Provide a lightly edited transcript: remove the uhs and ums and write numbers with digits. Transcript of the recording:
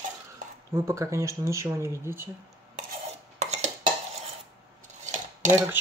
Вы пока, конечно, ничего не видите. Я как